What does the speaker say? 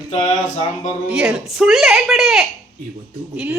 ಸಾಂಬಾರು. ಸುಳ್ಳು ಹೇಳ್ಬೇಡಿ. ಇಲ್ಲ.